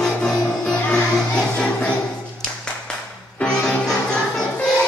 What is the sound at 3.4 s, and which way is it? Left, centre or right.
Music, centre.